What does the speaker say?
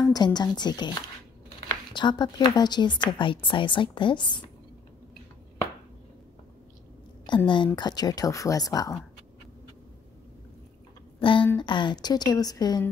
Doenjang Jjigae. Chop up your veggies to bite size like this. And then cut your tofu as well. Then add 2 tablespoons